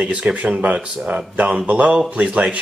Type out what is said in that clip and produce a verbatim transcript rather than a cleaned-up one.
The description box uh, down below. Please like,